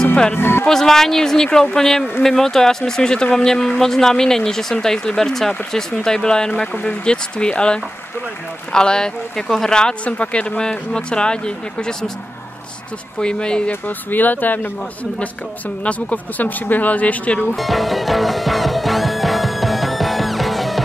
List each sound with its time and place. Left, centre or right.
0.4 s speech: left
0.7 s speech: centre
10.0 s speech: left
13.2 s speech: centre
13.7 s speech: left
15.8 s speech: left
17.6 s music: centre